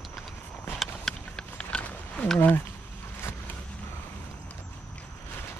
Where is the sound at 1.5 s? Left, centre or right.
Left.